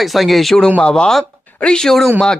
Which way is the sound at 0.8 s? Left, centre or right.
Left.